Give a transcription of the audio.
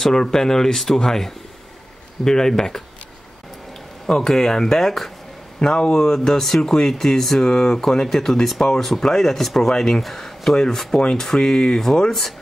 Solar panel is too high. Be right back. Okay, I'm back. Now the circuit is connected to this power supply that is providing 12.3 volts.